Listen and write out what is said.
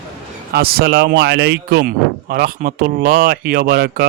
আসসালামু আলাইকুম রহমতুল্লাহি।